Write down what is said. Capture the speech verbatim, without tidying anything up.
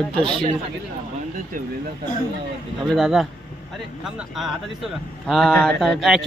पद्धतशीर आपले दादा. अरे थांब ना, हा, आता दिसतो का? हा, आता.